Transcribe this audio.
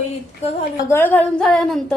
इतकं घालून गळ घालून झाल्यानंतर.